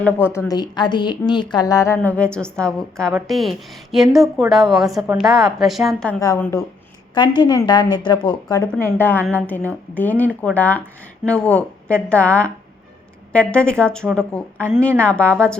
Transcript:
పోతుంది. అది నీ కళ్ళారా నువ్వే చూస్తావు. కాబట్టి ఎందుకు కూడా ఒగసకుండా ప్రశాంతంగా ఉండు. కంటి నిండా నిద్రపో, కడుపు నిండా అన్నం తిను. దేనిని కూడా నువ్వు పెద్దదిగా చూడకు. అన్నీ నా బాబా.